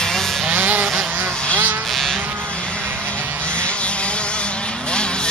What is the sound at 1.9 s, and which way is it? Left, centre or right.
Vehicle, centre.